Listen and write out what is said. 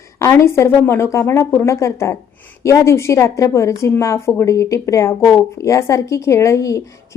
आणि सर्व मनोकामना पूर्ण करतात. या दिवशी रात्रभर झिम्मा, फुगडी, टिपऱ्या, गोफ यासारखी खेळही.